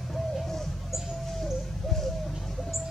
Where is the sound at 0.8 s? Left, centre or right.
Centre.